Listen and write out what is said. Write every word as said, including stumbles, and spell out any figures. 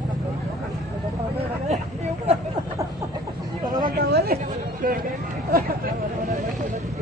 Baka magkamali.